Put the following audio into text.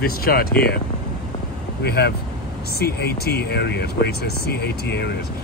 This chart here, we have CAT areas, where it says CAT areas.